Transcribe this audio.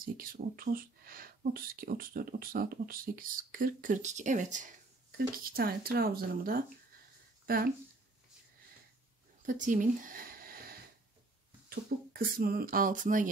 8, 30, 32, 34, 36, 38, 40, 42. Evet. 42 tane trabzanımı da ben patiğimin topuk kısmının altına.